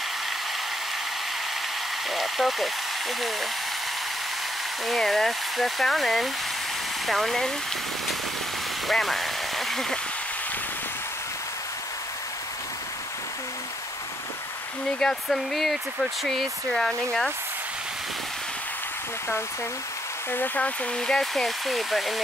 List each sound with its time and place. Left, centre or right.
2.0 s speech: centre
4.8 s speech: centre
8.8 s speech: centre
15.0 s speech: centre
20.2 s speech: left
21.1 s speech: centre